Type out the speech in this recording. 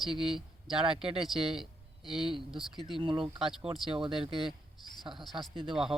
কি যারা কেটেছে, এই দুষ্কৃতিমূলক কাজ করছে, ওদেরকে শাস্তি দেওয়া হোক।